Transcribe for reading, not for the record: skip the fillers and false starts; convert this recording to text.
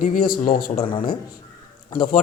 Previous low சொல்கிறேன் நான். அந்த.